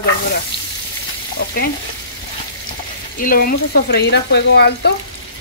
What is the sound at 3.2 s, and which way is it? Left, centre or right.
Speech, left.